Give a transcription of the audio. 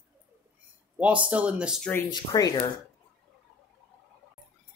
While still in the strange crater.